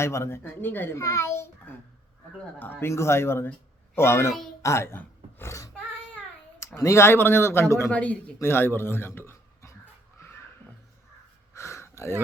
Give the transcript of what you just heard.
Hi പറഞ്ഞേ. നീ കാര്യം പറ. മക്കള് പറ. പിങ്കു ഹായ് പറഞ്ഞേ. ഓ, അവന് ഹായ്. ആ. നീ ഹായ് പറഞ്ഞത് കണ്ടു, കണ്ടു. നീ ഹായ് പറഞ്ഞത് കണ്ടു.